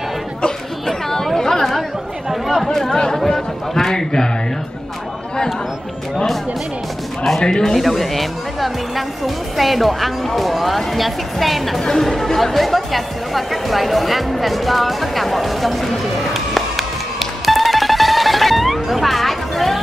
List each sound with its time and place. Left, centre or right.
0.8 s chatter: centre
2.6 s speech: centre
3.3 s a sound: centre
7.3 s speech: centre
7.7 s speech: centre
11.8 s speech: centre
12.5 s speech: centre